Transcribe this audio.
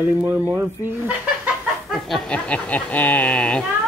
Any more morphine? No.